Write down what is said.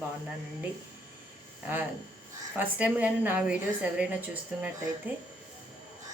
బాగున్నానండి. First time కానీ నా వీడియోస్ ఎవరైనా చూస్తున్నట్టయితే.